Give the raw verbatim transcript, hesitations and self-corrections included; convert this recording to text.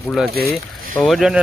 ભૂલા છે એ તો વજન.